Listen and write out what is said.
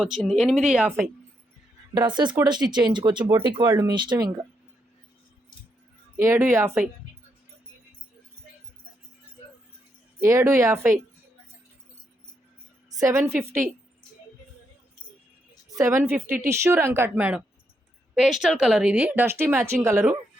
వచ్చింది. 850. డ్రెస్సెస్ కూడా స్టిచ్ చేయించుకోవచ్చు బొటిక్ వాళ్ళు, మీ ఇష్టం ఇంకా. 750, 750, 750, 750. Tissue రంకట్ madam. Pastel colour ఇది, dusty matching colour.